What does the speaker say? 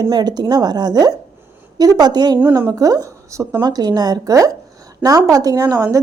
இனிமேல் எடுத்திங்கன்னா வராது. இது பார்த்திங்கன்னா இன்னும் நமக்கு சுத்தமாக க்ளீனாக இருக்குது. நான் பார்த்திங்கன்னா நான் வந்து